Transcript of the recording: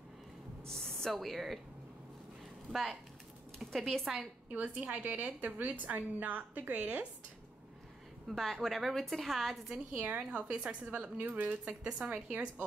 So weird. But it could be a sign it was dehydrated. The roots are not the greatest, but whatever roots it has is in here, and hopefully it starts to develop new roots. Like this one right here is